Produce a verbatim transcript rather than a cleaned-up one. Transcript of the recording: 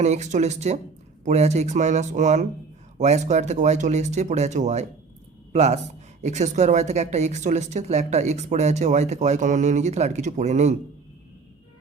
X চলে এসছে, পড়ে আছে x minus one. Y square থেকে ওয়াই চলে এসছে, পড়ে আছে Y. Plus x square Y থেকে একটা এক্স চলে এসছে, তাহলে একটা এক্স পড়ে আছে। ওয়াই থেকে ওয়াই কমন নিয়ে নিয়েছি, তাহলে আর কিছু পড়ে নেই।